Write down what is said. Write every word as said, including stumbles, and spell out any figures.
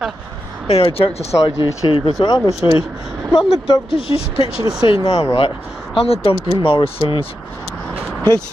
Anyway, jokes aside, YouTubers, but honestly, I'm the dump, just, just picture the scene now, right? I'm the dump in Morrison's. It's